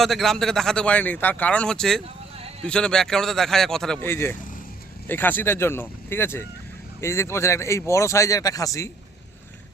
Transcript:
হয়তো গ্রাম থেকে দেখাতে পারিনি, তার কারণ হচ্ছে পিছনে ব্যাক ক্যামেরাতে দেখা যায় কথাটা। এই যে এই খাসিটার জন্য, ঠিক আছে, এই দেখতে পাচ্ছেন একটা এই বড় সাইজের একটা খাসি।